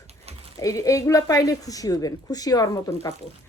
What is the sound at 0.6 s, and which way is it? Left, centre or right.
A woman's voice, centre.